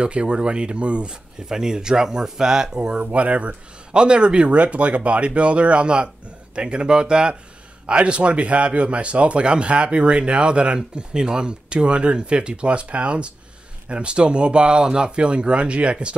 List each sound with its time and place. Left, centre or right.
0.0 s speech: right